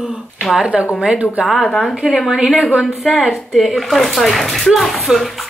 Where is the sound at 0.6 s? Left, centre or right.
Right.